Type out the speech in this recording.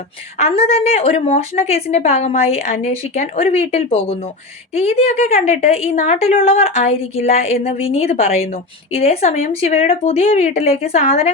അന്ന് തന്നെ ഒരു മോഷണ കേസിന്റെ ഭാഗമായി അന്വേഷിക്കാൻ ഒരു വീട്ടിൽ പോകുന്നു. രീതിയൊക്കെ കണ്ടിട്ട് ഈ നാട്ടിലുള്ളവർ ആയിരിക്കില്ല എന്ന് വിനീത് പറയുന്നു. ഇതേ സമയം ശിവയുടെ പുതിയ വീട്ടിലേക്ക് സാധനങ്ങൾ.